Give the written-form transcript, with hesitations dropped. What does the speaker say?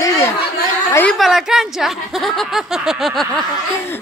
Ahí para la cancha.